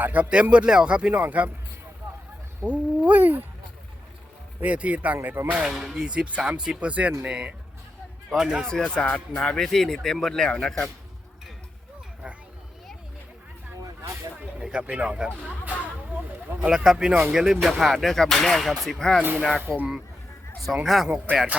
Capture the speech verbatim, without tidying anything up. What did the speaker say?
ครับเต็มเบิดแล้วครับพี่น้องครับ โอ้ย เวทีตั้งในประมาณ ยี่สิบถึงสามสิบเปอร์เซ็นต์เนี่ย ตอนนี้เสื้อศาสตร์หนาเวทีนี่เต็มเบิดแล้วนะครับ อ่ะ นี่ครับพี่น้องครับ เอาละครับพี่น้องอย่าลืมอย่าพลาดด้วยครับมื้อแรกครับ สิบห้า มีนาคม สองห้าหกแปดครับ